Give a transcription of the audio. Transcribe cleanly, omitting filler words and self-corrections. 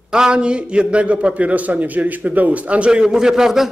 Ani jednego papierosa nie wzięliśmy do ust. Andrzeju, mówię prawdę?